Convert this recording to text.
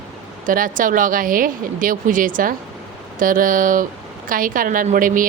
तर आजचा व्लॉग आहे देवपूजेचा. तर काही कारणांमुळे मी.